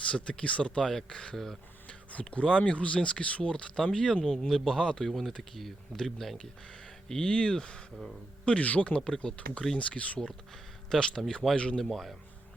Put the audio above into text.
Це такі сорта, як футкурамі, грузинський сорт. Там є, ну, небагато, і вони такі дрібненькі. І пиріжок, наприклад, український сорт, теж там їх майже немає.